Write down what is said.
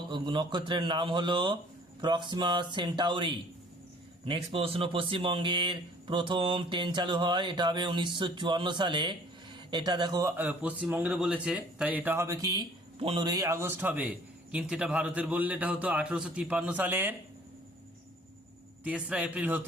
নক্ষত্রের নাম হলো প্রক্সিমা সেন্টাউরি। নেক্সট প্রশ্ন, পশ্চিমবঙ্গের প্রথম ট্রেন চালু হয়, এটা হবে 1954 সালে। এটা দেখো পশ্চিমবঙ্গের বলেছে, তাই এটা হবে কি 15ই আগস্ট হবে, কিন্তু এটা ভারতের বললে এটা হতো 1853 সালের 3রা এপ্রিল হতো।